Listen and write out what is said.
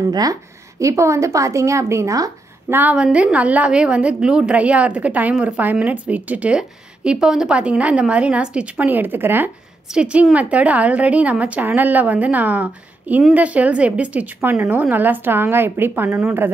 பண்ணுறேன். இப்போ வந்து பார்த்தீங்க அப்படின்னா நான் வந்து நல்லாவே வந்து க்ளூ ட்ரை ஆகிறதுக்கு டைம் ஒரு 5 மினிட்ஸ் விட்டுட்டு இப்போ வந்து பார்த்தீங்கன்னா இந்த மாதிரி நான் ஸ்டிச் பண்ணி எடுத்துக்கிறேன். Stitching method already நம்ம சேனலில் வந்து நான் இந்த ஷெல்ஸ் எப்படி ஸ்டிச் பண்ணணும், நல்லா ஸ்ட்ராங்காக எப்படி பண்ணணுன்றதை.